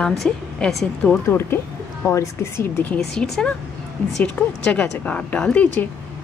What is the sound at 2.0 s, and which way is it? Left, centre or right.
Speech, left.